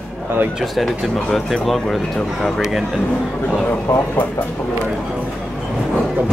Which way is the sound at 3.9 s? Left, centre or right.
Left.